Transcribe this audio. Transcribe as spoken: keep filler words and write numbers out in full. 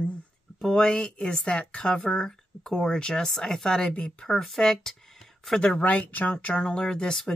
Boy, is that cover gorgeous. I thought it'd be perfect for the right junk journaler. This would